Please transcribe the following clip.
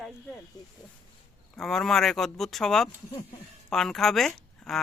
আমার মার এক অদ্ভুত স্বভাব, পান খাবে।